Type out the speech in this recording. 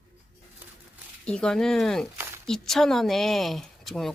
이거는 2,000원에 지금.